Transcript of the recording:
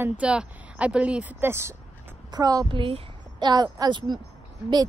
And I believe this probably has made